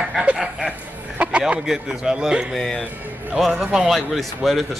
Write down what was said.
Yeah, I'm going to get this. I love it, man. Well, I don't like really sweaters because